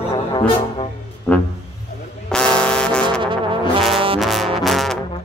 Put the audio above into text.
(no speech)